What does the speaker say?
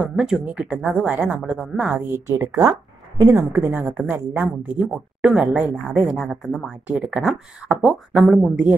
ഒന്ന് ചുങ്ങി കിട്ടുന്നത് വരെ നമ്മളിതൊന്ന് ആവിയേറ്റിയെടുക്കുക. ഇനി നമുക്കിതിനകത്തുനിന്ന് എല്ലാ മുന്തിരിയും ഒട്ടും വെള്ളമില്ലാതെ ഇതിനകത്തുനിന്ന് മാറ്റിയെടുക്കണം. അപ്പോൾ നമ്മൾ മുന്തിരി